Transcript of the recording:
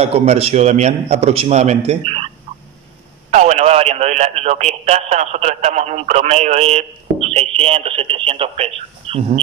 Comercio, Damián, aproximadamente? Ah, bueno, va variando. Lo que es tasa, nosotros estamos en un promedio de 600, 700 pesos.